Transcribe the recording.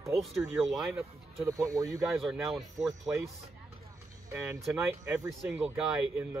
Bolstered your lineup to the point where you guys are now in fourth place. And tonight, every single guy in